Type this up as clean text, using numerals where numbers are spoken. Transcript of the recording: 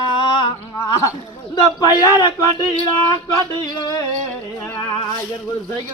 இந்த பையனை கொண்டையிலா கொண்டையிலே எனக்கு ஒரு சைக்கிள்.